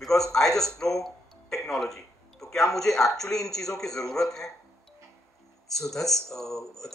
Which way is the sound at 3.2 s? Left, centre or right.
Left.